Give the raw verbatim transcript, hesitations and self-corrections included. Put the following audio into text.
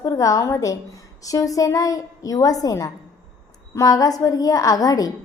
गावामध्ये शिवसेना, युवासेना, मागासवर्गीय आघाडी.